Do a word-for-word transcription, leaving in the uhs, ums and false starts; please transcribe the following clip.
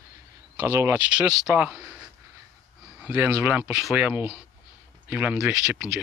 Kazał lać trzysta, więc wlałem po swojemu i wlałem dwieście pięćdziesiąt.